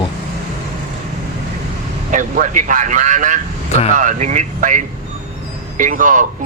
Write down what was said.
งวดที่ผ่านมานะ แล้วก็นิมิตไป เองก็